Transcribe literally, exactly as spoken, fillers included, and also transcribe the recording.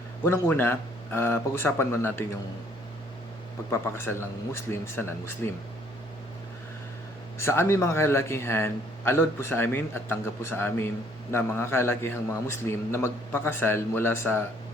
Unang-una, uh, pag-usapan muna natin yung pagpapakasal ng Muslim sa non-Muslim. Sa amin mga kalalakihan, allowed po sa amin at tanggap po sa amin na mga kalakihang mga Muslim na magpakasal mula sa